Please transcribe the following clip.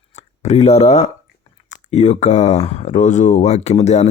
ప్రియులారా, ఈ యొక్క రోజు వాక్యము ధ్యానం.